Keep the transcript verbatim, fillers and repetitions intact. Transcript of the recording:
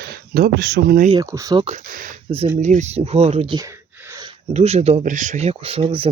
Добре, що в мене є кусок землі в городі. Дуже добре, що є кусок землі.